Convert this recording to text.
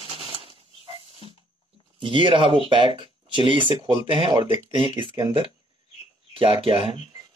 ये रहा वो पैक। चलिए इसे खोलते हैं और देखते हैं कि इसके अंदर क्या क्या है।